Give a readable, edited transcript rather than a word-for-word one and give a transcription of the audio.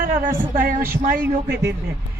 Arası dayanışmayı yok edildi.